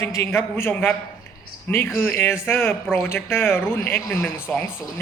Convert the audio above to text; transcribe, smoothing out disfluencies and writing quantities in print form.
จริง ๆ ครับคุณผู้ชมครับ นี่คือ Acer Projector รุ่น X1120.